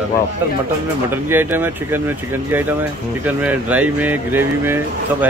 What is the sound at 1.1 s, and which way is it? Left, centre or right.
Speech, centre.